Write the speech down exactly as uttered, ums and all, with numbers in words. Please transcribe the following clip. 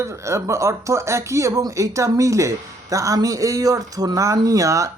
অর্থ একই এবং এইটা মিলে। তা আমি এই অর্থ না নিয়া।